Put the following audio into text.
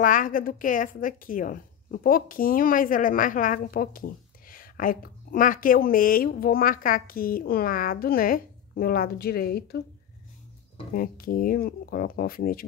Larga do que essa daqui, ó. Um pouquinho, mas ela é mais larga um pouquinho. Aí, marquei o meio, vou marcar aqui um lado, né? Meu lado direito. Vem aqui, coloco um alfinete.